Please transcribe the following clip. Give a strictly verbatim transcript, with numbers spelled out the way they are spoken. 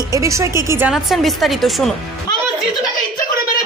এ বিষয়ে কি কি জানাচ্ছেন বিস্তারিত শুনুন। আমার জিতুটাকে ইচ্ছা করে মেরে।